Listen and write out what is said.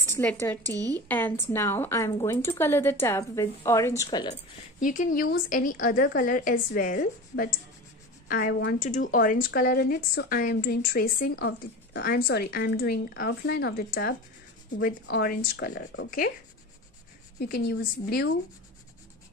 Letter T, and now I am going to color the tub with orange color. You can use any other color as well, but I want to do orange color in it, so I am doing tracing of the, I'm sorry, I am doing outline of the tub with orange color. Okay, you can use blue.